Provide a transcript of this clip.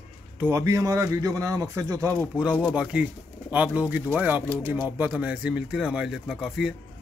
तो अभी हमारा वीडियो बनाना मकसद जो था वो पूरा हुआ। बाकी आप लोगों की दुआएं, आप लोगों की मोहब्बत हमें ऐसी मिलती रहे, हमारे लिए इतना काफ़ी है।